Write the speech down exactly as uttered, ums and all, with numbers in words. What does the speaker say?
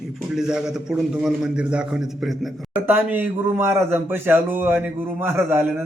ही पुढली जागा तर पुढून तुम्हाला मंदिर दाखवण्याचा प्रयत्न करू. आता आम्ही गुरु महाराजांपाशी आलो आणि गुरु महाराज आल्यानंतर.